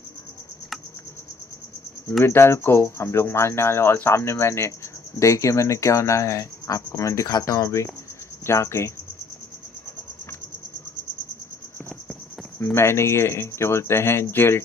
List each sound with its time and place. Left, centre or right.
2.2 s speech: left
5.2 s speech: left
12.7 s speech: left